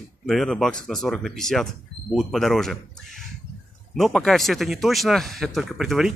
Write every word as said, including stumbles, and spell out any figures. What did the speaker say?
Наверное, баксов на сорок, на пятьдесят будут подороже. Но пока все это не точно, это только предварительно.